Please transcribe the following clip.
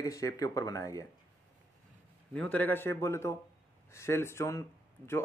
के शेप के ऊपर बनाया गया है। न्यू तरह का शेप बोले तो शेल स्टोन जो।